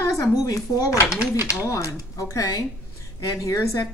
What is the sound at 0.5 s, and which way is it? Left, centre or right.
Speech, left.